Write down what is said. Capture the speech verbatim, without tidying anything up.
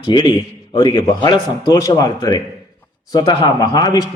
ಕೇಳಿ ಅವರಿಗೆ ಬಹಳ ಸಂತೋಷವಾಗುತ್ತದೆ. ಸ್ವತಃ ಮಹಾವಿಷ್ಣು.